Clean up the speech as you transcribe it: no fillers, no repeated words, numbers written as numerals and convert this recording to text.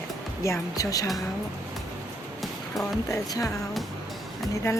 ยามเช้าๆ ร้อนแต่เช้า อันนี้ด้าน